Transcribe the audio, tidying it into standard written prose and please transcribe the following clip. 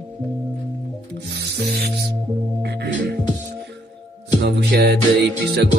Znowu siedzę i piszę.